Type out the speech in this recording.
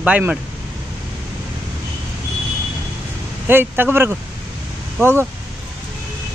ಬಾಯ್ ಮಾಡು. ಏಯ್ ತಗೊಬರಗು ಹೋಗು.